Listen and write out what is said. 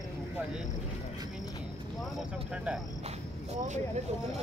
मौसम ठंडा है।